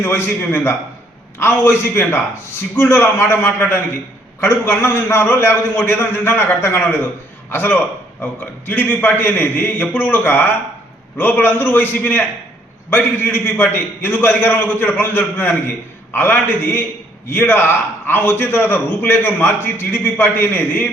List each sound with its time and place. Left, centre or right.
0.0 s a man's voice: left